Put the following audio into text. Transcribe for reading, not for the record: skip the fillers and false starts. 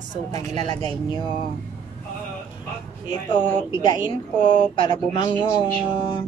Asukang ilalagay nyo. Ito, pigain ko para bumango.